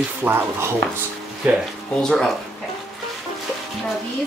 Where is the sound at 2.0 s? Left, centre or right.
Centre.